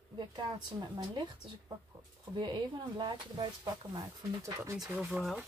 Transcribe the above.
Weer kaatsen met mijn licht. Dus ik probeer even een blaadje erbij te pakken, maar ik vermoed dat dat niet heel veel helpt.